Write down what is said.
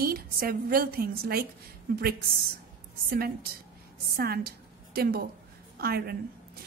Need several things like bricks, cement, sand, timber, iron.